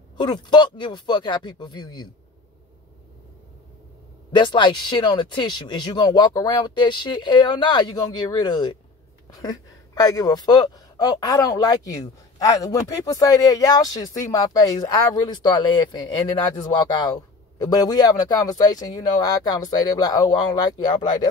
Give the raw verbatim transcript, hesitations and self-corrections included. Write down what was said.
Who the fuck give a fuck how people view you? That's like shit on a tissue. Is you gonna walk around with that shit? Hell nah, you gonna get rid of it. I give a fuck. Oh, I don't like you. I, when people say that, y'all should see my face. I really start laughing, and then I just walk out. But if we having a conversation, you know, I conversate. They be like, oh, I don't like you. I be like, that's